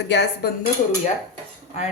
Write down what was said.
Gas बंद करूयात.